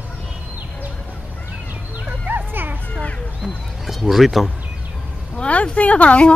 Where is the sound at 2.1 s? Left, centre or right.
Right.